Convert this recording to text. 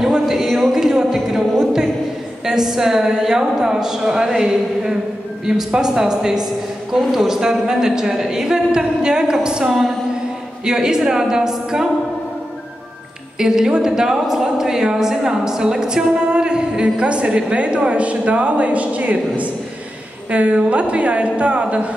Ļoti ilgi, ļoti grūti. Es jautāšu arī, jums pastāstīs kultūras darba menedžere Iveta Jēkabsone, jo izrādās, ka ir ļoti daudz Latvijā zinām selekcionāri, kas ir veidojuši dāliju šķirnes. Latvijā ir tāda